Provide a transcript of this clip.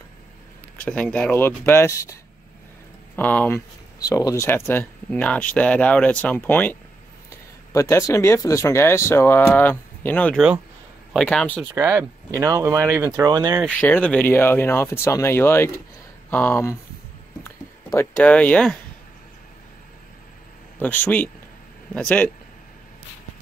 because I think that'll look best. So we'll just have to notch that out at some point. But that's going to be it for this one, guys. So, you know the drill. Like, comment, subscribe. You know, we might even throw in there, share the video, you know, if it's something that you liked. But yeah, looks sweet. That's it.